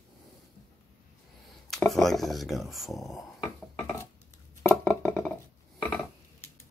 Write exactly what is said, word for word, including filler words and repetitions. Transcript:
I feel like this is gonna fall.